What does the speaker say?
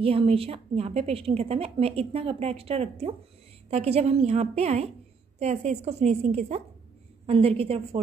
ये हमेशा यहाँ पे पेस्टिंग खत्म है, मैं इतना कपड़ा एक्स्ट्रा रखती हूँ ताकि जब हम यहाँ पे आएँ तो ऐसे इसको फिनिशिंग के साथ अंदर की तरफ फोल्ड।